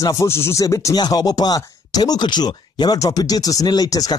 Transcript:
Arsenalfoɔ susu sɛ ɛbɛtumi aha ɔbɔ paa. Tɛmu kutu yɛbɛdrop details ne latest.